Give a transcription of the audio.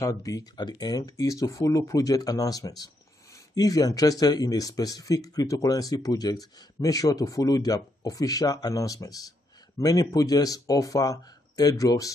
Chartbeat at the end is to follow project announcements. If you are interested in a specific cryptocurrency project, make sure to follow their official announcements. Many projects offer airdrops.